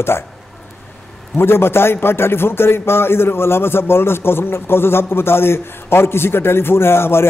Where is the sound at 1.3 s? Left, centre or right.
Left.